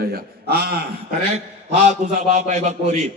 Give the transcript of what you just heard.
या. हा, करेक्ट. हा तुझा बाप आहे बघ पोरी.